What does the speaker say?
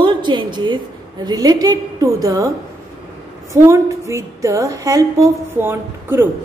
All changes related to the font with the help of font group.